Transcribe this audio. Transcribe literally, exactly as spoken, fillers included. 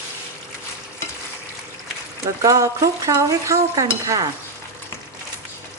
แล้วก็คลุกเคล้าให้เข้ากันค่ะ